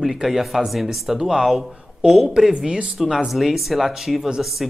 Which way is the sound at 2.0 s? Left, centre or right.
Centre.